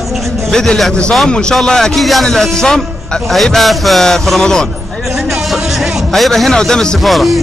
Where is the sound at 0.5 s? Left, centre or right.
Centre.